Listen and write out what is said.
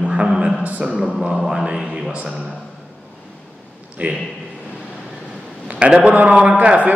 Muhammad sallallahu alaihi wasallam. Adapun orang-orang kafir.